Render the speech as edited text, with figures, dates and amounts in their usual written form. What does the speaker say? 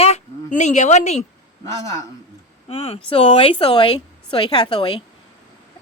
Ning ke wo ning. สวย สวย สวยค่ะ สวย